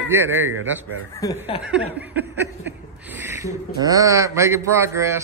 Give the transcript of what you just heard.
Yeah, there you go. That's better. All right, making progress.